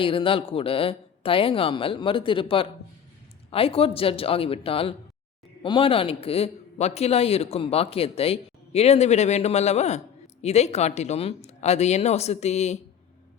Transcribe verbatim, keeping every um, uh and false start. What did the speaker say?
இருந்தால் கூட தயங்காமல் மறுத்திருப்பார். High court judge ஆகிவிட்டால் உமாராணிக்கு வக்கீலாயிருக்கும் பாக்கியத்தை இழந்துவிட வேண்டுமல்லவா? இதைக் காட்டிலும் அது என்ன ஒசத்தி?